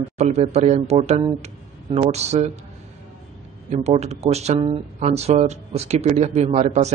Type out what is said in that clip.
Sample paper या important notes, important question answer, उसकी PDF भी हमारे पास।